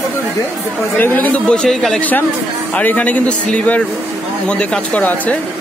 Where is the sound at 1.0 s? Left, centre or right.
Left; by 2.0 s centre.